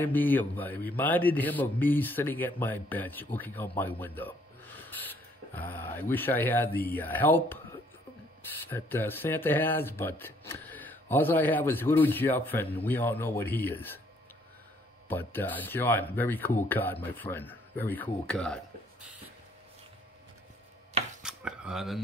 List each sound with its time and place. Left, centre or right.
0.0 s a man's voice: centre
8.6 s a man's voice: centre
15.0 s a man's voice: centre
21.2 s a sound: centre